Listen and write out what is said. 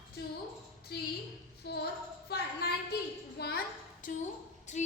2, 3, 4, 5, 90. 1, 2, 3.